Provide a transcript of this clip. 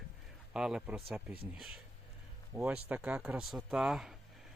Але про це пізніше. Ось така красота.